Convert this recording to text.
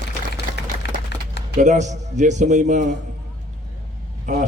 કદાચ જે સમયમાં આ